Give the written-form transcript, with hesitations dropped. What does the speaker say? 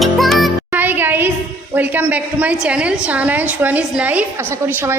Hi guys, welcome back to my channel Shahana and Suhani's life. আশা করি সবাই